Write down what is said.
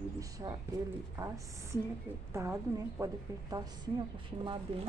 Vou deixar ele assim apertado, né? Pode apertar assim, ó, pra firmar bem.